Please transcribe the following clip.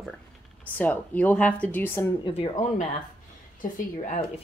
So you'll have to do some of your own math to figure out if